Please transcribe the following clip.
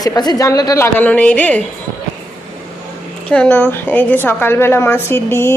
সেপাশে জানলাটা লাগানো নেই রে। চলো, এই যে সকালবেলা মাসির ডিম।